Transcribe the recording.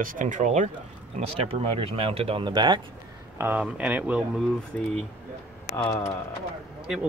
This controller, and the stepper motor is mounted on the back, and it will move the